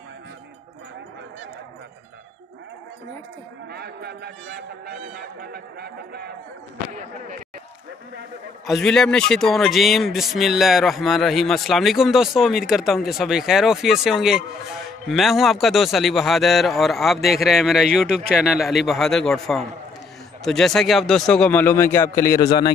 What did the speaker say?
औज़ुबिल्लाहि, बिस्मिल्लाहिर्रहमानिर्रहीम। अस्सलाम वालेकुम दोस्तों, उम्मीद करता हूँ कि सभी खैर आफ़ियत से होंगे। मैं हूँ आपका दोस्त अली बहादुर और आप देख रहे हैं मेरा YouTube channel Ali Bahadur goat farm. तो जैसा कि आप दोस्तों को मालूम है कि आपके लिए रोज़ाना।